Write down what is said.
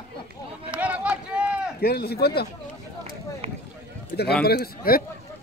¿Quieren los 50? Ahorita que parejas, ¿eh?